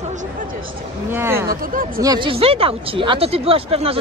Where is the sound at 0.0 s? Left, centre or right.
Right.